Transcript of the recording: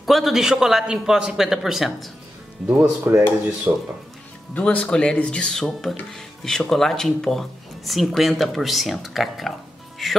Quanto de chocolate em pó 50%? 2 colheres de sopa. 2 colheres de sopa de chocolate em pó 50% cacau. Show!